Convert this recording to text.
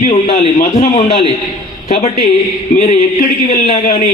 ఉండాలి, మధురం ఉండాలి. కాబట్టి మీరు ఎక్కడికి వెళ్ళినా కానీ.